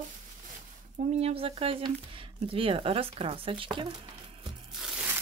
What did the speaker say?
У меня в заказе две раскрасочки.